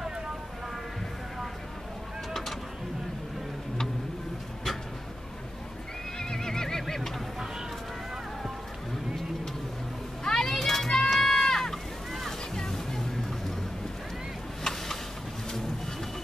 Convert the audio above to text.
Allez, Yona!